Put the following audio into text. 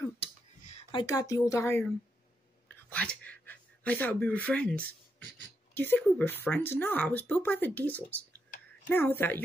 I got the old iron. What? I thought we were friends. Do you think we were friends? No, I was built by the diesels. Now that